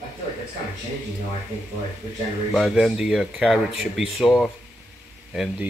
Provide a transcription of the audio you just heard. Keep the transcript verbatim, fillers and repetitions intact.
I feel like that's kind of changing though. I think like with generations. By then the uh, carrots should be soft and the